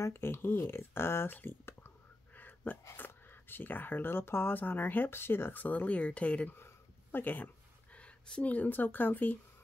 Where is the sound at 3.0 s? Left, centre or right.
Left.